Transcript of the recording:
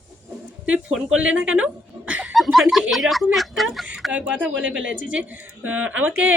তুমি ফোন করলে না কেন? মানে এইরকম একটা কথা বলে ফেলেছি যে আমাকে।